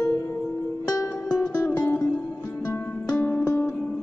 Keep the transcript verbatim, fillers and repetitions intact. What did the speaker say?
(no speech)